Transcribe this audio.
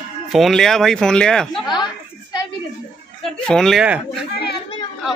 Phone ले आया भाई, फोन ले आया, फोन ले आया।